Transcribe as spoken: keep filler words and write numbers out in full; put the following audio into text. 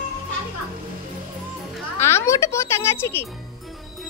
ஆமூட்டு போ தங்காச்சிக்கு.